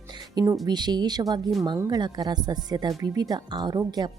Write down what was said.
ಇನ್ನು ವಿಶೇಷವಾಗಿ ಮಂಗಳಕರ ಸಸ್ಯದ ವಿವಿಧ ಆರೋಗ್ಯ.